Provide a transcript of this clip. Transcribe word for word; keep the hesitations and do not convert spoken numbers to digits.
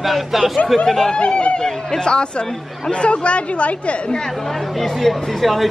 That, that's quicker than I thought it would be. It's awesome. I'm so glad you liked it. Do you see it? Do you see our